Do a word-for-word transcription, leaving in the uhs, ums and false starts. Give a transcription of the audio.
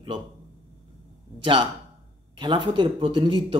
বিপ্লব, যা খেলাফতের প্রতিনিধিত্ব।